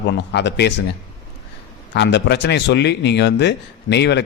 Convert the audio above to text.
பண்ணும். அதை பேசுங்க. அந்த பிரச்சனையை சொல்லி நீங்கள் வந்து நெய் விளக்கு.